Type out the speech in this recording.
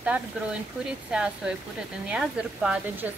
Start growing Kurithia, so I put it in the other pot and just